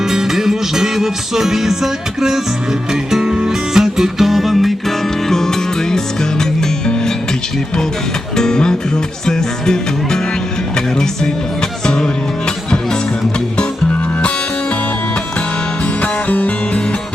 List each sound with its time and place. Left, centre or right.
0.1 s music: centre
8.4 s music: centre
16.0 s music: left